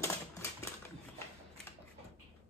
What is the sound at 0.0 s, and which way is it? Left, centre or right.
Typewriter, centre.